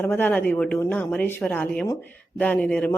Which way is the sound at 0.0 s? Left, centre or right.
Centre.